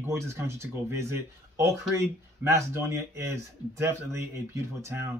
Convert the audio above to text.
Gorgeous country to go visit. Ohrid, Macedonia is definitely a beautiful town.